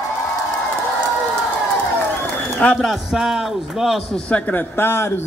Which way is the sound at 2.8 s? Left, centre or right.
Centre.